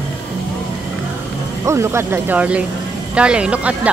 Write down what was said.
Oh, look at that, darling. Darling, look at that.